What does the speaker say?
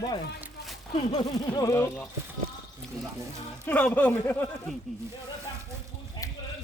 บ่อย เราเพิ่ม